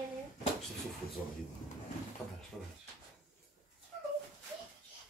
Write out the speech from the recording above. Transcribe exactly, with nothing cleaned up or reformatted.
Чтобы всю фудзону видно. Подальше, подальше.